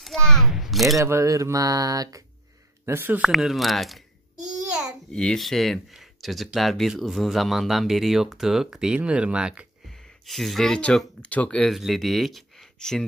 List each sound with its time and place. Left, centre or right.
0.0 s a child's voice: centre
0.5 s a sound: centre
0.9 s speech: right
2.8 s speech: right
3.3 s speech: centre
5.1 s speech: centre
9.8 s a sound: centre
11.1 s speech: centre
11.7 s speech: centre